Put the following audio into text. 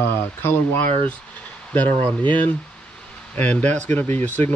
color wires that are on the end, and that's going to be your signal.